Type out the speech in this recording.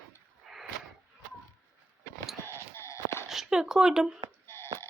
Şuraya koydum.